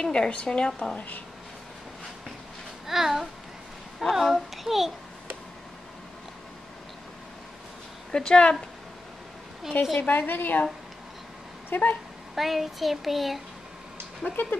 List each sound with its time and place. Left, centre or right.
0.0 s speech: centre
2.9 s a child's voice: centre
4.1 s child singing: centre
8.1 s speech: centre
10.0 s a woman's voice: left
11.7 s a woman's voice: left
12.4 s child singing: centre
14.4 s cat: left